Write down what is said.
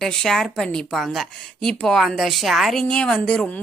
Share பண்ணிப்பாங்க. இப்போ அந்த ஷேரிங்கே வந்து ரொம்ப